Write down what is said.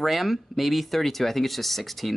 RAM, maybe 32. I think it's just 16.